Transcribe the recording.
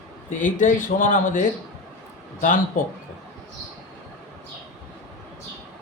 তো এইটাই সমান আমাদের ডান পক্ষ।